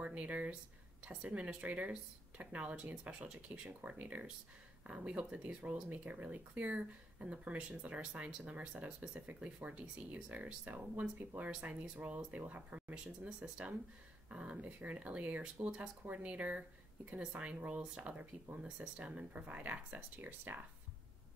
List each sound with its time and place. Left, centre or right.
0.0 s speech: right